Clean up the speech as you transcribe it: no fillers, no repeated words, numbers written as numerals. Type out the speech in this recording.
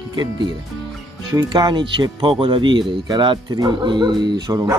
Che dire? Sui cani c'è poco da dire, i caratteri sono un